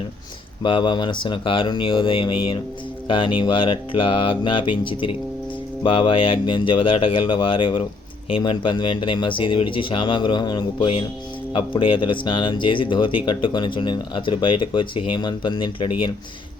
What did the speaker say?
బాబా మనస్సున కారుణ్యోదయమయ్యెను. కాని వారట్లా ఆజ్ఞాపించితిరి. బాబా యాజ్ఞను జవదాటగలరు వారెవరు? హేమాడ్ పంత్ వెంటనే మసీదు విడిచి శ్యామగృహమునకు పోయెను. అప్పుడే అతడు స్నానం చేసి ధోతి కట్టుకొనుచుండెను. అతడు బయటకు వచ్చి హేమాడ్ పంత్ నిట్లడిగెను.